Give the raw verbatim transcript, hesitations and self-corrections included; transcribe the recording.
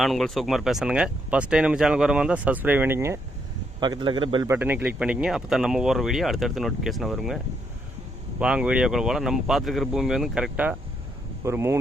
நான் உங்கள் சுகுமார் பேசுகிறேங்க. ஃபஸ்ட் டைம் நம்ம சேனலுக்கு வர இருந்தால் சப்ஸ்கிரைப் பண்ணிக்கங்க. பக்கத்தில் இருக்கிற பெல் பட்டனையும் கிளிக் பண்ணிக்கங்க. அப்போ தான் நம்ம ஓடுற வீடியோ அடுத்தடுத்து நோட்டிஃபிகேஷன் வருங்க. வாங்க, வீடியோக்குள்ள போகலாம். நம்ம பார்த்துருக்கிற பூமி வந்து கரெக்டாக ஒரு மூணு.